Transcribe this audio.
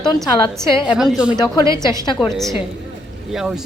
চালাচ্ছে এবং জমি দখলের চেষ্টা করছে।